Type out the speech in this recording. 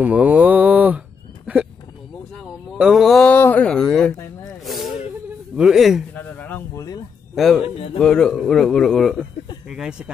Ngomong. Ngomong sah ngomong. Oh, buru ih. Buru, buru, buru, buru. Oke guys.